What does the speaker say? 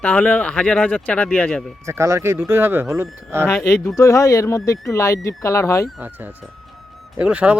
তাহলে হাজার হাজার চারা দেওয়া যাবে। আচ্ছা, কালার কি দুটোই হবে, হলুদ আর? হ্যাঁ, এই দুটোই হয়, এর মধ্যে একটু light deep colour হয়। আচ্ছা আচ্ছা, এগুলো সারা